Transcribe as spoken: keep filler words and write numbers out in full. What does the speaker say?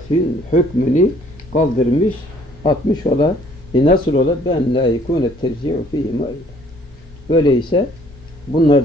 Hükmünü kaldırmış, atmış ola. E nasıl ola? Ben la yekûne terci'u fîhî. Öyleyse bunlar.